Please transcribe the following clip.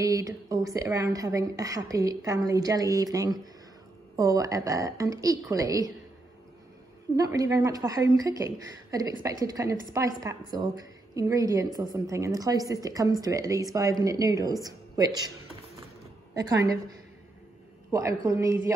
We'd all sit around having a happy family jelly evening or whatever. And equally, not really very much for home cooking. I'd have expected kind of spice packs or ingredients or something, and the closest it comes to it are these 5-minute noodles, which are kind of what I would call an easy